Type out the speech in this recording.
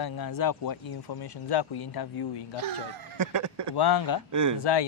Nga nze akuwa information, nze aku interviewing actually, kubanga nze.